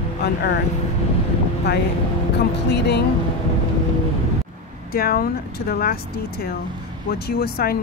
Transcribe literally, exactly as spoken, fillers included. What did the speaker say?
on earth by completing down to the last detail what you assign.